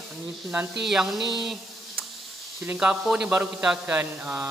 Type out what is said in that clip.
Nanti yang ni siling kapur ni baru kita akan